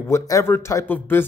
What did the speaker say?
Whatever type of business.